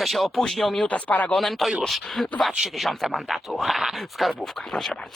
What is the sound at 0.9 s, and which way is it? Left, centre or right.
Speech, left.